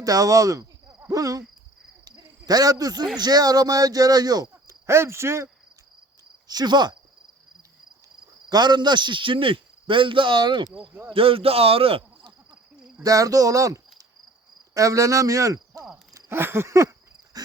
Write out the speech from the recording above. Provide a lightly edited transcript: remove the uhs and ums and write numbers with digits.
Devadır. Bunu tereddütsüz bir şey aramaya gerek yok. Hepsi şifa. Karında şişkinlik, belde ağrı, gözde ağrı, derdi olan, evlenemeyen.